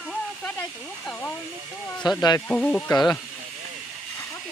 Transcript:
Txhob dai puag lub kawm.